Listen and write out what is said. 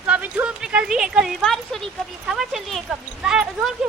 कभी धूप निकल रही है, कभी बारिश हो रही है, कभी हवा चल रही है, कभी जोर की।